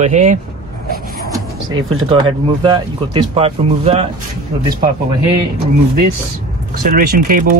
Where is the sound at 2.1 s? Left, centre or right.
Centre.